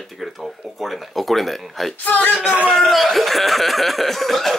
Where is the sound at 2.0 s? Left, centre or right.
Left.